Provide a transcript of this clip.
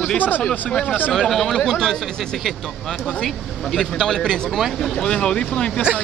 Utiliza solo su imaginación. A ver, hagámoslo juntos ese gesto, ¿así? Y disfrutamos la experiencia. ¿Cómo es? Pones audífonos y empiezas.